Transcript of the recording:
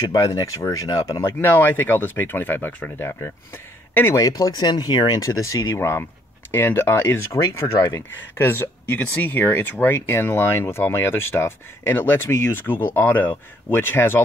Should buy the next version up. And I'm like, no, I think I'll just pay 25 bucks for an adapter. Anyway, it plugs in here into the cdrom, and it is great for driving because you can see here it's right in line with all my other stuff, and it lets me use Google Auto, which has all